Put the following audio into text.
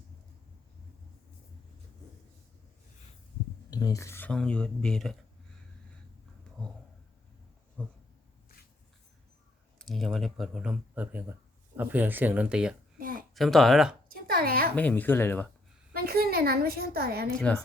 มีช่อง USB ด้วยโอ้โหนี่ยังไม่ได้เปิด volume เปิดเพลงก่อน เอาเพลงเสียงดนตรีอะ ได้ เชื่อมต่อแล้วเหรอ เชื่อมต่อแล้ว ไม่เห็นมีขึ้นอะไรเลยวะ มันขึ้นในนั้นว่าเชื่อมต่อแล้วใน เหรอ